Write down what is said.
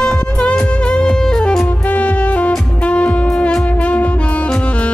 (no speech)